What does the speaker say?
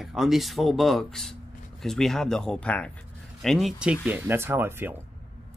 On these full books, because we have the whole pack, any ticket, that's how I feel.